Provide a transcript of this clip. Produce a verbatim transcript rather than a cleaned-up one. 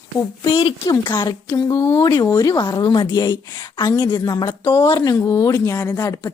ഉപ്പേരിക്കും കറിക്കും കൂടി ഒരു വറവ് മതിയായി. അങ്ങനെ നമ്മളെ തോരനും കൂടി ഞാനിത് അടുപ്പത്ത്.